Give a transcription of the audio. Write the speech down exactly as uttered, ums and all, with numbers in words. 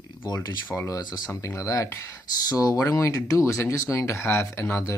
voltage followers or something like that. So what I'm going to do is I'm just going to have another